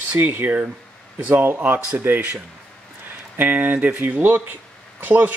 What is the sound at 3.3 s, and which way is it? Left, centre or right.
Speech, right.